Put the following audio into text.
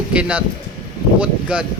Cannot put God.